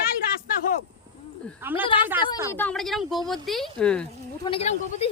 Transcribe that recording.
রাস্তা হোক, আমরা চাই রাস্তা হয়নি তো, আমরা যেরকম গোবর দিই, উঠোনে যেরকম গোবর দিই।